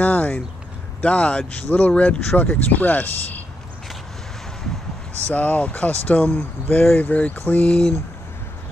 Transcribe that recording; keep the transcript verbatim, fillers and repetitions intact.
Nine Dodge Little Red Truck Express. It's all custom, very, very clean.